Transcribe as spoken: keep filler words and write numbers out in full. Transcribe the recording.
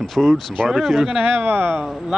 Some food, some barbecue. Sure, we're gonna have a.